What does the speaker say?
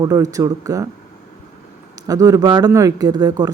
കൂടെ ഒഴിച്ചു കൊടുക്കുക. അത് ഒരുപാടൊന്നും ഒഴിക്കരുത്.